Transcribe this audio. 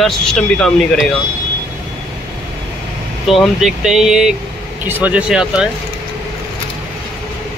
System भी काम नहीं करेगा। तो हम देखते हैं ये किस वजह से आता है।